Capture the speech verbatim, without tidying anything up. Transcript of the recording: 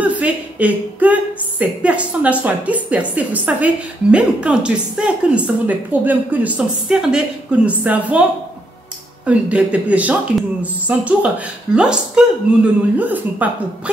Lever et que ces personnes-là soient dispersées. Vous savez, même quand Dieu sait que nous avons des problèmes, que nous sommes cernés, que nous avons des, des gens qui nous entourent, lorsque nous ne nous levons pas pour prier,